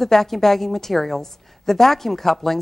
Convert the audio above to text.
The vacuum bagging materials, the vacuum couplings.